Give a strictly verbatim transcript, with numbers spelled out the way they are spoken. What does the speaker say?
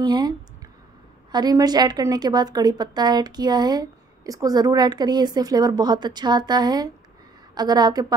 है। हरी मिर्च ऐड करने के बाद कड़ी पत्ता ऐड किया है, इसको ज़रूर ऐड करिए, इससे फ्लेवर बहुत अच्छा आता है। अगर आपके पास।